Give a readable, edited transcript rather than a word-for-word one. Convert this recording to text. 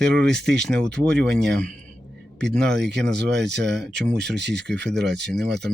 Терористичне утворювання, яке називається чомусь Російською Федерацією. Нема там.